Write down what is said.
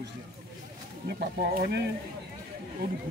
Nyikpakpɔ ɔni oduku.